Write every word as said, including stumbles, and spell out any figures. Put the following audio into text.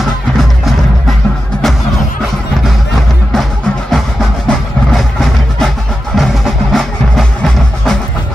(no speech)